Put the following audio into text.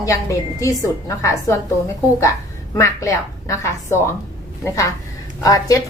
ยังเด่นที่สุดนะคะ ส่วนตัวแม่ครู่กะมักแล้วนะคะ2นะคะ7